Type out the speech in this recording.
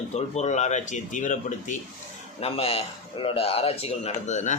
தொல்பொருள் ஆராய்ச்சியை தீவிரப்படுத்தி நம்மளோட ஆராய்ச்சிகள் நடந்ததுன்னா.